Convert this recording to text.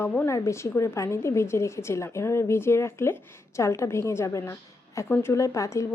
লবণ আর বেশি করে পানি দিয়ে ভিজিয়ে রেখেছিলাম। এভাবে ভিজিয়ে রাখলে চালটা ভেঙে যাবে না। এখন চুলায় পাতিল।